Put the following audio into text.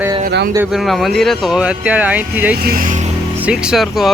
રામદેવ પીરના મંદિરે. તો હવે અત્યારે અહીંથી જઈ છીએ સિક્સર. તો.